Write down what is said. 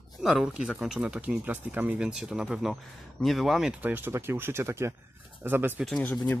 Na rurki zakończone takimi plastikami, więc się to na pewno nie wyłamie. Tutaj jeszcze takie uszycie, takie zabezpieczenie, żeby nie